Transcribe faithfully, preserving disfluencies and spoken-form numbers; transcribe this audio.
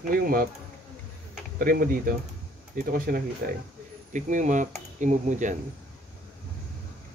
Mo yung map, try mo dito. Dito ko siya nakita eh. Click mo yung map, i-move mo dyan.